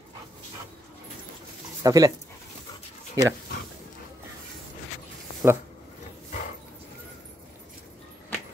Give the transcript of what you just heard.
टफिले ये रख लो।